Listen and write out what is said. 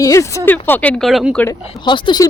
নিয়ে এসছে পকেট গরম করে। হস্তশিল্প।